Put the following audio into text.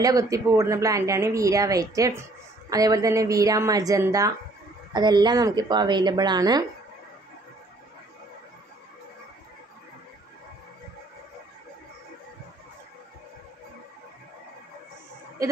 കൊത്തി പൂവിടുന്ന പ്ലാന്റാണ് വീര വൈറ്റ്. അതേപോലെ തന്നെ വീര മജന്ത, അതെല്ലാം നമുക്കിപ്പോൾ അവൈലബിൾ ആണ്. ഇത്.